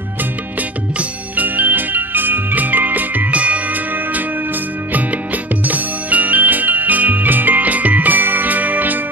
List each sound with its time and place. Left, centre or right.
0.6 s music: right